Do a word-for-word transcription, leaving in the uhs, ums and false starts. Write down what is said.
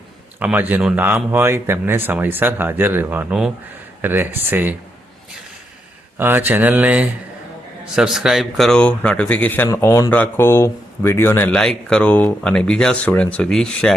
આમાં જેનું નામ હોય તેમને સમયસર હાજર રહેવાનું રહેશે. આ ચેનલને સબસ્ક્રાઈબ કરો, નોટિફિકેશન ઓન રાખો, વિડીયોને લાઈક કરો અને બીજા સ્ટુડન્ટ સુધી શેર.